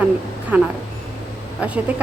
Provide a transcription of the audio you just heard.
खाणार, असे ते.